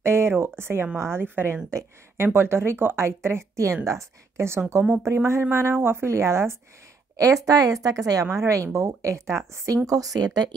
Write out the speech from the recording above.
Pero se llamaba diferente. En Puerto Rico hay tres tiendas que son como primas hermanas o afiliadas. Esta que se llama Rainbow, está 5, 7.